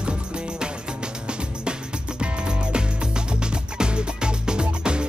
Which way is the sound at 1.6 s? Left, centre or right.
Right.